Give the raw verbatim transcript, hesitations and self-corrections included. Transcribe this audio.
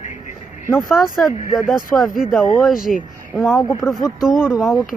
Não faça da sua vida hoje um algo para o futuro, um algo que